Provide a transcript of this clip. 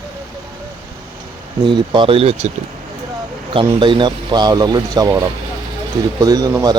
നീലിപ്പാറയിൽ വെച്ചിട്ട് കണ്ടെയ്നർ ട്രാവലറിൽ ഇടിച്ച അപകടം. തിരുപ്പതിയിൽ നിന്നും വരാൻ.